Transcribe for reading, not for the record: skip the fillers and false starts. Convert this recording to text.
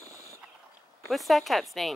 What's that cat's name?